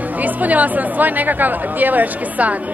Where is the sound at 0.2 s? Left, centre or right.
Right.